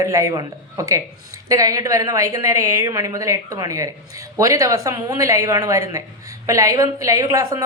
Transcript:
ലൈവുണ്ട്. Okay, ഇത് കഴിഞ്ഞിട്ട് വരുന്ന വൈകുന്നേരം 7 മണി മുതൽ 8 മണി വരെ ഒരു ദിവസം 3 ലൈവാണ് വരുന്നത്. അപ്പോൾ ലൈവ് ക്ലാസ് എന്ന്.